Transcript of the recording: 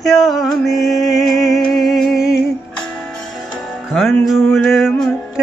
යාමේ කඳුල මට.